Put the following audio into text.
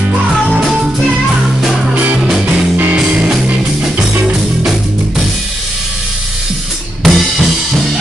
Paolo.